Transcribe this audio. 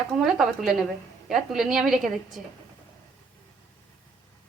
এরকম হলে তবে তুলে নেবে। এবার তুলে নিয়ে আমি রেখে দিচ্ছি।